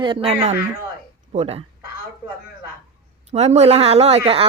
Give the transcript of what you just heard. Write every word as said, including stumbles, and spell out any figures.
เฮ็ดแนวนั้น ห้าร้อย พูดอ่ะ ก็เอาตัวมันว่า ไว้มือละห้าร้อยก็เอา